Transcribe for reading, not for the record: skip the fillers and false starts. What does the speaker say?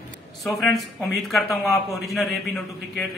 So friends, उम्मीद करता हूँ आपको ओरिजिनल रेबिन और डुप्लीकेट।